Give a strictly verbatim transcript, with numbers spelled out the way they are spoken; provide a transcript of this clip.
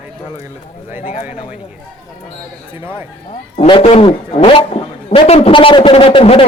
নতুন মুখ, নতুন খেলার পরিবর্তন ঘটে।